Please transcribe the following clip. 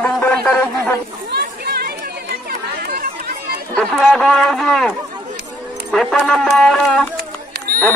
Point ରହିଛି। ଦେଖିବା କଣ ହଉଛି। 1 ନମ୍ବର।